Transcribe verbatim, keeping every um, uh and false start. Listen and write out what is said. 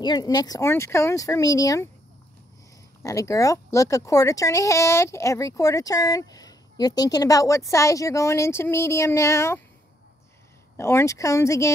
Your next orange cones for medium. Not a girl. Look a quarter turn ahead. Every quarter turn. You're thinking about what size you're going into medium now. The orange cones again.